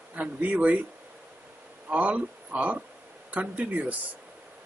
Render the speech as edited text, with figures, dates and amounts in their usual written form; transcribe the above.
and Vy all are continuous.